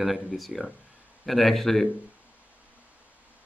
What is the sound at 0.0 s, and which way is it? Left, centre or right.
A man's voice, centre.